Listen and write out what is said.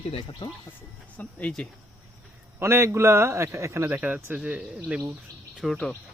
কি দেখাতো, এই যে অনেকগুলা এখানে দেখা যাচ্ছে যে লেবুর ছোট।